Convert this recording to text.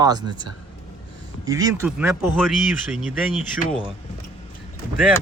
Разниця. І він тут не погорівший, ніде нічого. Де